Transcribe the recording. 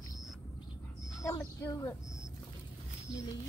Number 2. Millie.